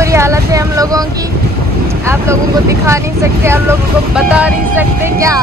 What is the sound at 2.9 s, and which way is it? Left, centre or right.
Speech, centre.